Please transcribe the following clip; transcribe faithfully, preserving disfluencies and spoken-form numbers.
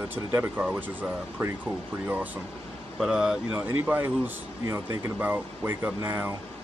To the debit card, which is uh, pretty cool, pretty awesome. But uh, you know, anybody who's you know thinking about Wake Up Now,